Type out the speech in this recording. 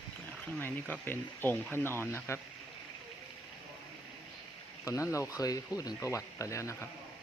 ข้างในนี่ก็เป็นองค์พระนอนนะครับ ตอนนั้นเราเคยพูดถึงประวัติไปแล้วนะครับ